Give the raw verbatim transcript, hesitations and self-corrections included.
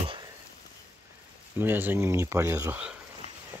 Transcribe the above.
Но я за ним не полезу.